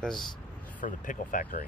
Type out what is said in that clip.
This is for the pickle factory.